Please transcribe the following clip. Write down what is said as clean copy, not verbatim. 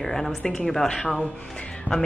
And I was thinking about how amazing.